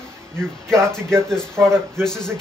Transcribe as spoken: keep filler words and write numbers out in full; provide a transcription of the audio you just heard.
You've got to get this product. This is a